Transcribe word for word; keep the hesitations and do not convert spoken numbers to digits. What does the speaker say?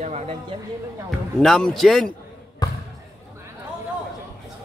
Năm chín.